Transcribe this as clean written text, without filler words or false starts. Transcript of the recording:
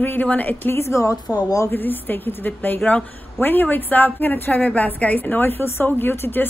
Really want to at least go out for a walk, at least take him to the playground. When he wakes up, I'm gonna try my best, guys. I know I feel so guilty just